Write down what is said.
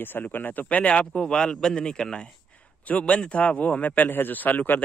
ये चालू करना है। तो पहले आपको वाल बंद नहीं करना है, जो बंद था वो हमें पहले है जो चालू कर।